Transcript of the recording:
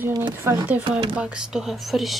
You need 35 bucks to have free.